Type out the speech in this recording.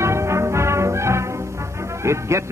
It gets